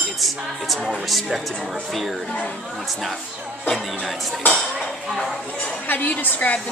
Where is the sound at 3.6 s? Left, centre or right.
Centre.